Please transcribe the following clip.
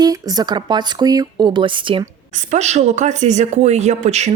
Закарпатської області. З першої локації, з якої я починаю,